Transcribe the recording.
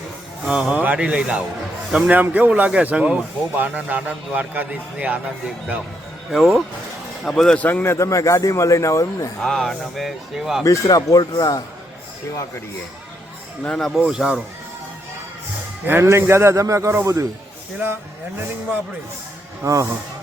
હા હા ગાડી લઈને આવું. તમને આમ કેવું લાગે સંઘમાં? ખૂબ આનંદ, આનંદ, દ્વારકાધીશની આનંદ એકદમ. એવું? આ બધો સંઘને તમે ગાડીમાં લઈને આવો એમ ને? હા, અને અમે સેવા બિસ્તરા પોલ્ટ્રા. સેવા કરીએ. ના ના, બહુ સારું. હેન્ડલિંગ દાદા તમે કરો બધું? પેલા હેન્ડલિંગમાં આપણે. હા હા.